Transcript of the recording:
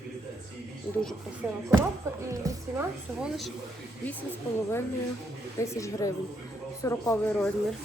Дуже красива коробка і ціна всього лише 8,5 тисяч гривень. 40 розмір.